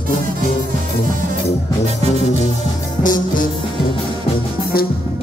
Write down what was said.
(no speech)